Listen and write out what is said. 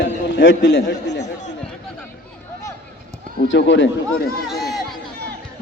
Head দিলেন উঁচু করে।